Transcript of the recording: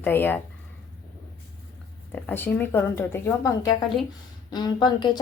तयार. तर अशी मी करून ठेवते किंवा पंख्याखाली, पंख्याच्या.